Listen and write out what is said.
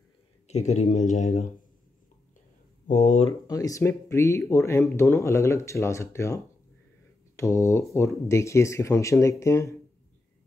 के करीब मिल जाएगा। और इसमें प्री और एम्प दोनों अलग अलग चला सकते हो आप। तो और देखिए इसके फंक्शन देखते हैं।